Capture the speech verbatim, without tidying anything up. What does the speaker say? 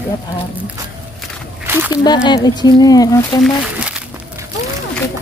Tiap hari. Iki, Mbak, eh wijine akeh, Mbak.